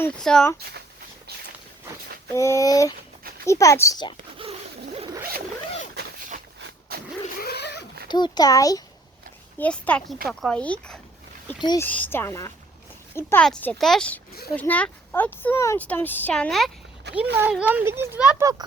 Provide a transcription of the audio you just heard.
Co? I patrzcie. Tutaj jest taki pokoik i tu jest ściana. I patrzcie, też można odsunąć tą ścianę i mogą być dwa pokoje.